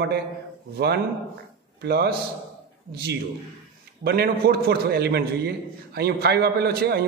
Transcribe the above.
માટે 1 + 0. બંનેનું fourth fourth element જોઈએ. અહીં ફાઇવ આપેલો છે, અહીં.